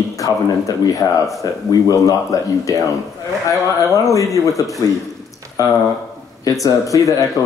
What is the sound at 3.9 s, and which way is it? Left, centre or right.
Speech, left.